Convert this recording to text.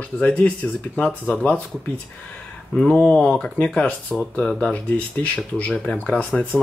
За 10, за 15, за 20 купить. Но, как мне кажется, вот даже 10 тысяч — это уже прям красная цена.